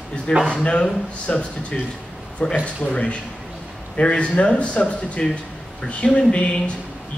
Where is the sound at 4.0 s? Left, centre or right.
Left.